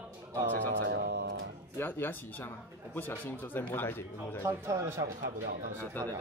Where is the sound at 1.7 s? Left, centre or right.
Left.